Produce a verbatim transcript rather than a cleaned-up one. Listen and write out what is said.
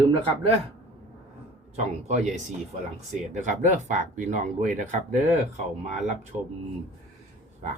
ลืมนะครับเด้อ ช่องพ่อใหญ่ซีฝรั่งเศสนะครับ เด้อฝากพี่น้องด้วยนะครับ เด้อเข้ามารับชม ฝาก